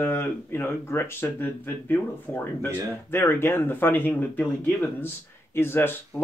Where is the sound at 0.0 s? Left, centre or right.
Left.